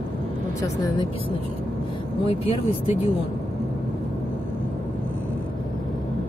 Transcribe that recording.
Вот сейчас, наверное, написано что-то. Мой первый стадион.